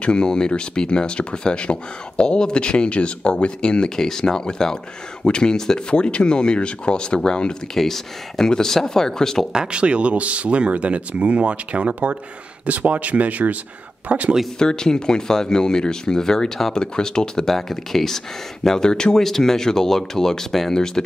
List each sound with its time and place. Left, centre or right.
0.0 s speech: left
7.7 s speech: centre
8.5 s speech: centre
9.5 s speech: right
14.6 s speech: centre
17.6 s speech: centre
18.8 s speech: centre